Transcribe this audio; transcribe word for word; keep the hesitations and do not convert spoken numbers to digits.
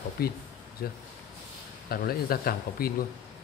Có pin chưa? Là nó lấy ra cảm có pin luôn.